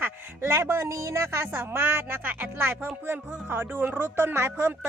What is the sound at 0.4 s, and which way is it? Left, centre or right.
Speech, right.